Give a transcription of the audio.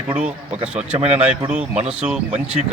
ఒక స్వచ్ఛమైన నాయకుడు, మనసు మంచి.